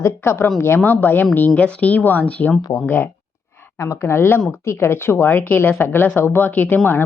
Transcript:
அதுக்கப்புறம் யம பயம் நீங்கள் ஸ்ரீவாஞ்சியம் போங்க. நமக்கு நல்ல முக்தி கிடச்சி வாழ்க்கையில் சகல சௌபாக்கியத்தையும்.